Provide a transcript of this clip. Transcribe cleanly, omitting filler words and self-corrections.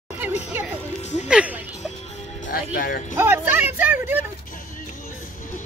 Okay, we can get footloose. That's better. Oh, I'm sorry, we're doing this.